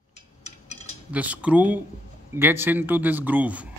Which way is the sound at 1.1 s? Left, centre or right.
Centre.